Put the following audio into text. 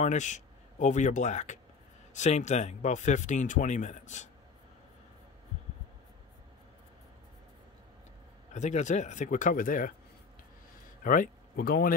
Varnish over your black. Same thing, about 15-20 minutes. I think that's it. I think we're covered there. All right, we're going